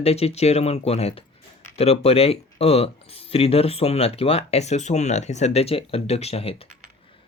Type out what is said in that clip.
सध्याचे चेअरमन कोण आहेत? तर पर्याय अ श्रीधर सोमनाथ किंवा एस सोमनाथ हे सध्याचे अध्यक्ष आहेत.